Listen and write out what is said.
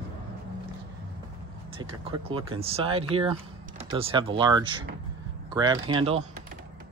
Take a quick look inside here. It does have the large grab handle.